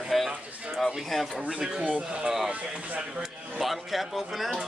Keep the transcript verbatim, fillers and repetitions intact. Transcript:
Uh, we have a really cool uh, bottle cap opener.